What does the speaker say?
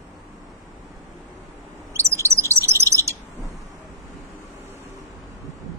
(no speech)